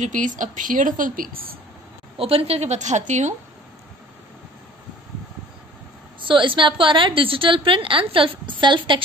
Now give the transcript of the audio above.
Rupees, a beautiful piece. Open करके बताती हूँ। सो इसमें आपको आ रहा है digital print and self.